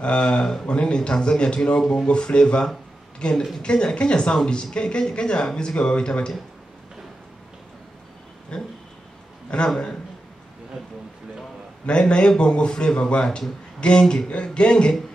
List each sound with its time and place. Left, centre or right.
0.0 s speech: left
2.0 s speech: left
8.5 s speech: left
11.9 s speech: left